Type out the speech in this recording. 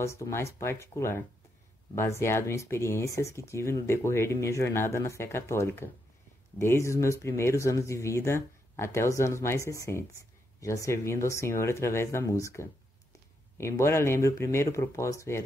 Mais particular, baseado em experiências que tive no decorrer de minha jornada na fé católica, desde os meus primeiros anos de vida até os anos mais recentes, já servindo ao Senhor através da música. Embora lembre o primeiro propósito.